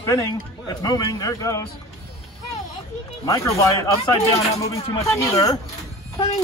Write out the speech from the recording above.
Spinning, it's moving, there it goes. Microbite upside down, not moving too much either.